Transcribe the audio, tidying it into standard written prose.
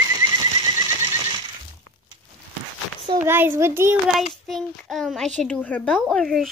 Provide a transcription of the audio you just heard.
So guys, what do you guys think I should do, her belt or her